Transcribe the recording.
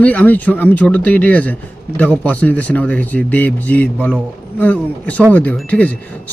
আমি ছোটো থেকে, ঠিক আছে, দেখো প্রসেনজিতের সিনেমা দেখেছি, দেবজিৎ বলো, সব দেব, ঠিক আছে।